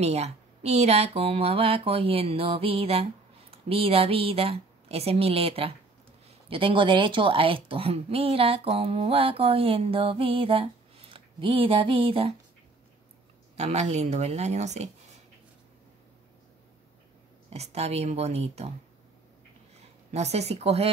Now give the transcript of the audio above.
Mía. Mira cómo va cogiendo vida, vida, vida. Esa es mi letra. Yo tengo derecho a esto. Mira cómo va cogiendo vida, vida, vida. Está más lindo, ¿verdad? Yo no sé. Está bien bonito. No sé si coger.